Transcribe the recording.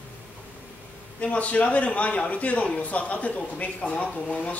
で、調べる前にある程度の予想は立てておくべきかなと思いまし